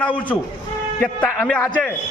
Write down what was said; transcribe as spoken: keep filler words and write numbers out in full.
જણાવું છું કે તા- અમે આજે.